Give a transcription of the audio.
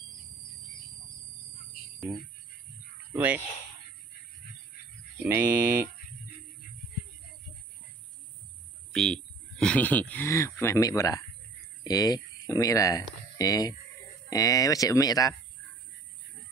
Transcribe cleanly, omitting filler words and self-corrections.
Weh. Mik. Pi. Meh mik ora? Mik ra. Wis mik ta.